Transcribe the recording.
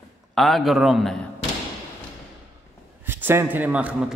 Огромная. В центре Махмуд.